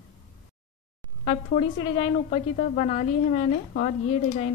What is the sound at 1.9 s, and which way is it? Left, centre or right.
A woman's voice, centre.